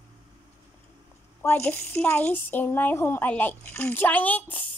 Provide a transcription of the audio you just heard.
Why the flies in my home are like giants?